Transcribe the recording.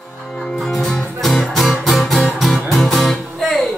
Hey.